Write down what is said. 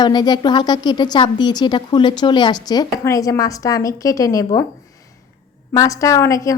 মানে যে একটু হালকা কেটে চাপ দিয়েছি, এটা খুলে চলে আসছে। এখন এই যে মাছটা আমি কেটে নেব। মাছটা অনেকে